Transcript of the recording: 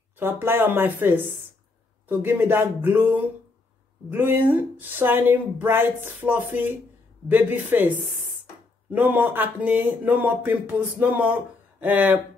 To apply on my face to give me that glowing, shining, bright, fluffy baby face. No more acne, no more pimples, no more.